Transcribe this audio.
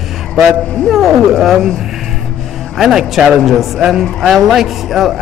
But no, I like challenges, and I like.